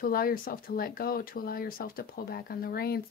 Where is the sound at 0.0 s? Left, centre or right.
Left.